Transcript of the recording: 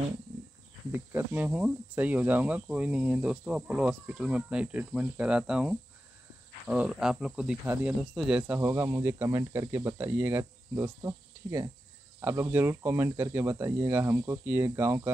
दिक्कत में हूँ, सही हो जाऊँगा, कोई नहीं है दोस्तों। अपोलो हॉस्पिटल में अपना ही ट्रीटमेंट कराता हूँ और आप लोग को दिखा दिया दोस्तों। जैसा होगा मुझे कमेंट करके बताइएगा दोस्तों, ठीक है। आप लोग ज़रूर कमेंट करके बताइएगा हमको कि ये गांव का।